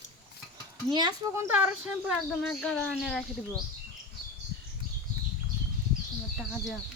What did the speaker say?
নিয়ে আসবো কিন্তু আরো শ্যাম্পু একদম এক গাদা এনে রেখে দেবো। তোমার টাকা দেওয়া।